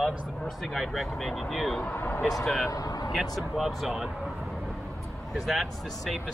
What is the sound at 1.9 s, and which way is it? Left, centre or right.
Speech, left.